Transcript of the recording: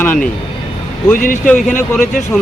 জানা নেই। ওই জিনিসটা ওইখানে করেছে।